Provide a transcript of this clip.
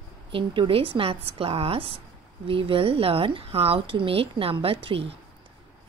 In today's maths class, we will learn how to make number 3.